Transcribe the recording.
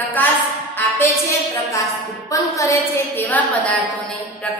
પ્રકાશ આપે છે, પ્રકાશ ઉત્પન્ન કરે છે તેવા પદાર્થોને.